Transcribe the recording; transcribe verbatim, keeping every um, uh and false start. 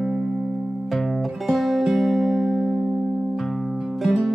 (no speech)